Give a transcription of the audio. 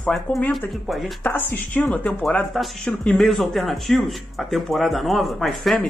Comenta aqui com a gente. Tá assistindo a temporada? Tá assistindo em meios alternativos? A temporada nova? My Family?